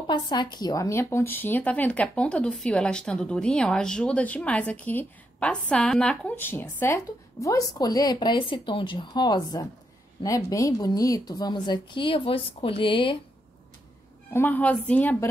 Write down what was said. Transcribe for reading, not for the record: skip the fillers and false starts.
Vou passar aqui, ó, a minha pontinha, tá vendo que a ponta do fio, ela estando durinha, ó, ajuda demais aqui passar na continha, certo? Vou escolher para esse tom de rosa, né, bem bonito, vamos aqui, eu vou escolher uma rosinha branca.